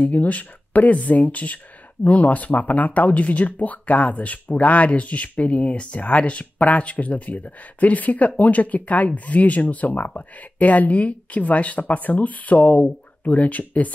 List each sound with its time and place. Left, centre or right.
0.0 s speech: left